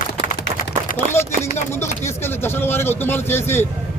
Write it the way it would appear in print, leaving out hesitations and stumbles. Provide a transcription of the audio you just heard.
త్వరలో దీన్ని ఇంకా ముందుకు తీసుకెళ్లి దశల వారీగా ఉద్యమాలు చేసి.